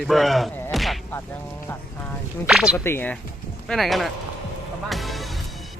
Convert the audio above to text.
แหมสัตว์ตัดยังตัดหาย มันคลิปปกติไง ไปไหนกันอะ กลับบ้าน.